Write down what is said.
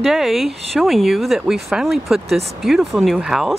Today, showing you that we finally put this beautiful new house.